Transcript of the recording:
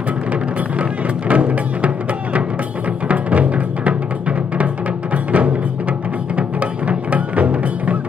(no speech)